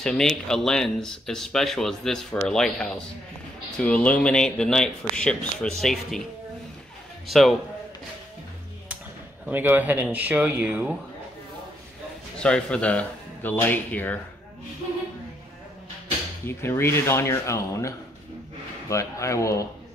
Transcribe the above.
To make a lens as special as this for a lighthouse, to illuminate the night for ships for safety. So let me go ahead and show you. Sorry for the light here. You can read it on your own, but I will.